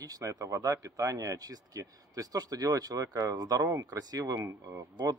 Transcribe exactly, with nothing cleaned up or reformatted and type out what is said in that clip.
Это вода, питание, очистки. То есть то, что делает человека здоровым, красивым, бодрым.